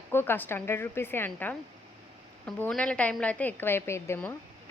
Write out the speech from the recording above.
తక్కువ కాస్ట్ 100 రూపీసే అంట. బోనాల టైంలో అయితే ఎక్కువ అయిపోయిద్దేమో.